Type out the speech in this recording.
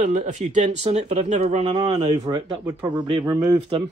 A few dents on it, but I've never run an iron over it. That would probably have removed them.